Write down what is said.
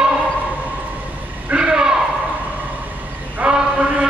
Господин.